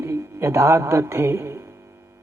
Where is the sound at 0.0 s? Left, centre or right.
Right.